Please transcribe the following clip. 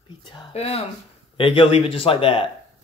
Be tough. Boom. There you go. Leave it just like that.